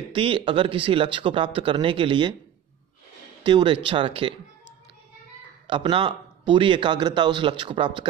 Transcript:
व्यक्ति अगर किसी लक्ष्य को प्राप्त करने के लिए तीव्र इच्छा रखे, अपना पूरी एकाग्रता उस लक्ष्य को प्राप्त।